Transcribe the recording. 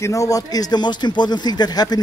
You know what is the most important thing that happened?